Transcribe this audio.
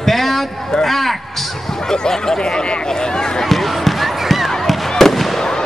Bad Axe. Bad Axe.